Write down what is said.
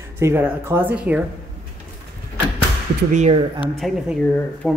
So you've got a closet here, which would be your technically your formal.